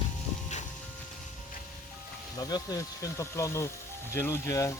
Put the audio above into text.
Na wiosnę jest święto plonów, gdzie ludzie